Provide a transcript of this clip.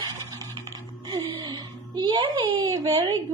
Yay! Very good.